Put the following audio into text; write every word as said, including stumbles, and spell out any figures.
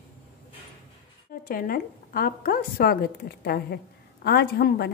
Channel आपका स्वागत करता है। आज हम बना।